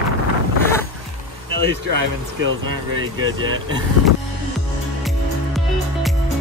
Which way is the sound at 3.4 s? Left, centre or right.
Right.